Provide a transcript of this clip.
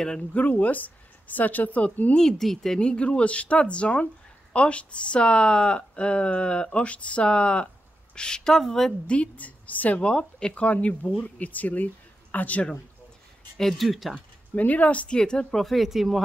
Gruas, sa që thot një ditë e një gruas shtatzon është sa 70 ditë sevap e ka një burrë i cili agjëron. E dyta, me një rast tjetër, profeti.